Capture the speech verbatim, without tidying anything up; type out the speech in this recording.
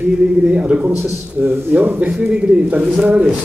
Chvíli, kdy, a dokonce, jo, ve chvíli, kdy ten Izrael je.